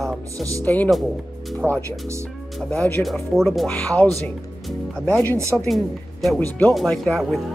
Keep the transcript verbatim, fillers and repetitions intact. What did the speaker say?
Um, sustainable projects. Imagine affordable housing. Imagine something that was built like that with